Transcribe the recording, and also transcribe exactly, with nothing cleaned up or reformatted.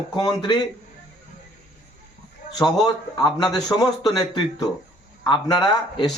মুখ্যমন্ত্রী সহ আপনাদের সমস্ত নেতৃত্ব আপনারা এসে।